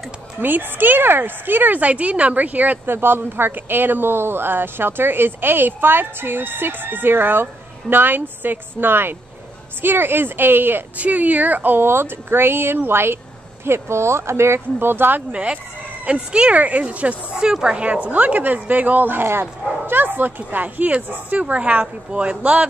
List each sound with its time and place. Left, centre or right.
0.4 s speech: right
2.9 s speech: right
11.0 s speech: right
11.8 s speech: right
13.7 s speech: right
15.3 s speech: right
17.4 s speech: centre
17.8 s speech: right